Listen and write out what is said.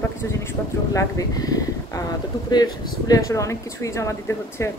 কিছু জিনিসপত্র লাগবে। তো টুপুরের স্কুলে আসলে অনেক কিছুই জমা দিতে হচ্ছে।